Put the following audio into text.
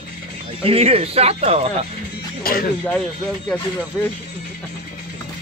You need a shot though. Wasn't that yourself catching a fish?